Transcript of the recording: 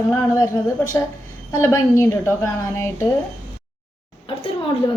ാണ് വരുന്നത്. പക്ഷെ നല്ല ഭംഗിയുണ്ട് കേട്ടോ കാണാനായിട്ട്. അടുത്തൊരു മോഡൽ.